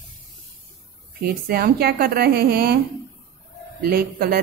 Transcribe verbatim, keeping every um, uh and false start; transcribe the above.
फिर से हम क्या कर रहे हैं, ब्लैक कलर।